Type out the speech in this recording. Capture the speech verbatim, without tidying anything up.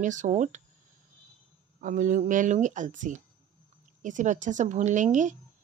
में सौंठ और मैं लूँगी अलसी। इसे भी अच्छा से भून लेंगे।